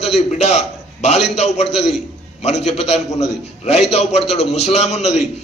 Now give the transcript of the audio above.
బిడ్డ బాలింత అవుపడుతుంది, మనం చెప్పేదానికి ఉన్నది. రైతు అవుపడతాడు, ముసలాం ఉన్నది.